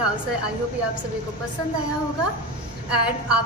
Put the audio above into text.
House है। I hope ये आप सभी को पसंद आया होगा। एंड आप।